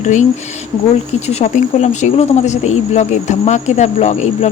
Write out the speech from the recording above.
Ring, gold কিছু shopping করলাম, সেগুলো তোমাদের সাথে এই ব্লগে, ধামাকেদার ব্লগ, এই ব্লগ।